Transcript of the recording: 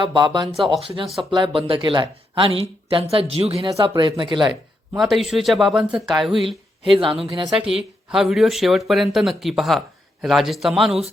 बाबांचा oxygen supply बंद केलाय आणि त्यांचा जीव घेण्याचा प्रयत्न केलाय. मग आता ईश्वरीच्या बाबांचं काय होईल हे जाणून घेण्यासाठी हा व्हिडिओ शेवटपर्यंत नक्की पहा. राजेशचा माणूस.